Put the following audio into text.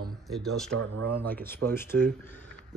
It does start and run like it's supposed to.